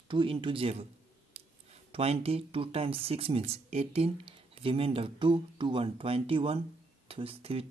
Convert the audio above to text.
2 into 0 20, 2 times 6 means 18, remainder 2, 2 1 21, 3.